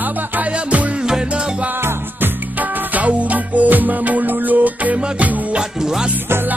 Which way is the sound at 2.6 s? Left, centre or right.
Right.